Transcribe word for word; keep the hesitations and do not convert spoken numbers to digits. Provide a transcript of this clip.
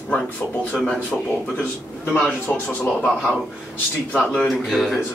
Rank football to men's football? Because the manager talks to us a lot about how steep that learning curve Yeah. is.